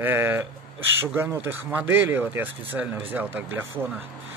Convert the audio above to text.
Шуганутых моделей. Вот я специально взял так для фона.